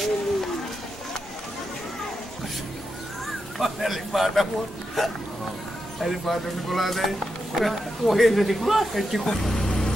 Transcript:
Nalipatan mo. Nalipatan ni Kulas eh. Uy, ni Kulas. Ay, Chico.